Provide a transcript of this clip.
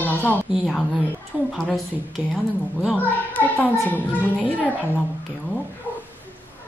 발라서 이 양을 총 바를 수 있게 하는 거고요. 일단 지금 2분의 1을 발라볼게요.